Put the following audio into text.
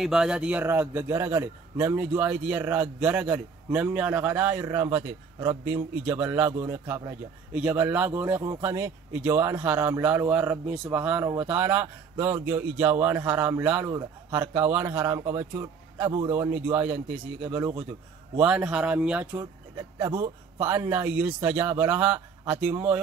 Ibaadaa tiyyarraa garagale, namni du'aa tiyyarraa garagale, namni ana kadhaa irraanfate, Rabbiin ija bal'aa goone kaafna jira. Ija bal'aa goone kun kami? Ija waan haraam laalu, waan Rabbiin subhaanahu wa ta'aalaa dhoorge ija waan haraam laaluudha, harkaa waan haraam qabachuu dhabuudha. Wanni du'aa tantee sii qebaluu kutu waan haraam nyaachuu dhabuu. Fa'annaa yustajaaba lahaa, ati immoo.